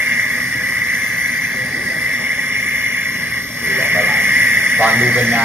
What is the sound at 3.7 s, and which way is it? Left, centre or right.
Radio, right.